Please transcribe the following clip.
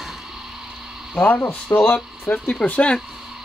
Bottle's still up 50%.